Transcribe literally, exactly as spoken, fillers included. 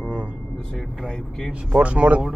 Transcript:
जैसे ड्राइव के sports mode.